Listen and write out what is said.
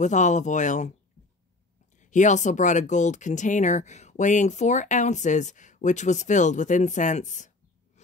With olive oil. He also brought a gold container weighing 4 ounces, which was filled with incense.